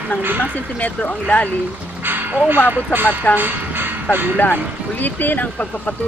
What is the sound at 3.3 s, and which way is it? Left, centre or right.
Music, right.